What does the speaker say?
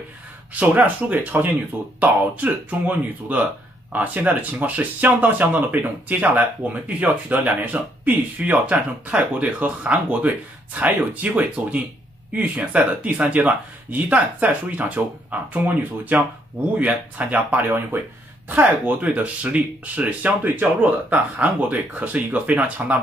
首战输给朝鲜女足，导致中国女足的现在的情况是相当相当的被动。接下来我们必须要取得2连胜，必须要战胜泰国队和韩国队，才有机会走进预选赛的第三阶段。一旦再输一场球中国女足将无缘参加巴黎奥运会。泰国队的实力是相对较弱的，但韩国队可是一个非常强大。